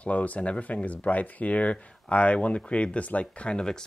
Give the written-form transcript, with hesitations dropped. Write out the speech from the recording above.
Close and everything is bright here. I want to create this like kind of